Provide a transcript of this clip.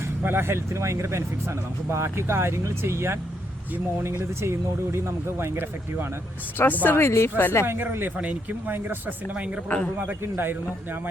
പല ഹെൽത്തിന് ഭയങ്കര ബെനിഫിറ്റ്സ് ആണ്. നമുക്ക് ബാക്കി കാര്യങ്ങൾ ചെയ്യാൻ ഈ മോർണിംഗിൽ ഇത് ചെയ്യുന്നതോടുകൂടി നമുക്ക് ഭയങ്കര എഫക്റ്റീവാണ്. സ്ട്രെസ് റിലീഫ് അല്ലേ? ഭയങ്കര റിലീഫാണ്. എനിക്കും ഭയങ്കര സ്ട്രെസ്സിന്റെ ഭയങ്കര പ്രോബ്ലം അതൊക്കെ ഉണ്ടായിരുന്നു. ഞാൻ.